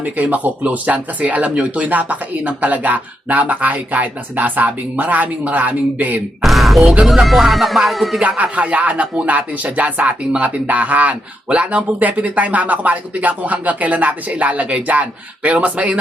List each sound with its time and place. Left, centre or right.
0.0 s speech: right
6.4 s music: centre
8.2 s speech: right